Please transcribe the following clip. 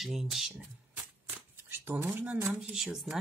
Женщины. Что нужно нам еще знать?